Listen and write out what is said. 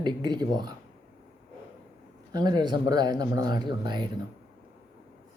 ഡിഗ്രിക്ക് പോകാം. അങ്ങനെ ഒരു സമ്പ്രദായം നമ്മുടെ നാട്ടിലുണ്ടായിരുന്നു.